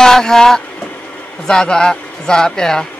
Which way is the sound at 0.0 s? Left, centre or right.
Centre.